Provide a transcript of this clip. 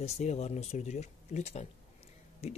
Desteğiyle varlığını sürdürüyor. Lütfen.